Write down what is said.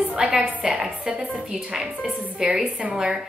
Like I've said this a few times, this is very similar.